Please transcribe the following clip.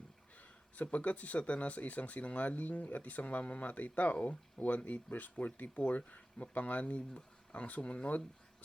Sapagkat si Satanas ay isang sinungaling at isang mamamatay tao, 1:8 verse 44, mapanganib ang sumunod.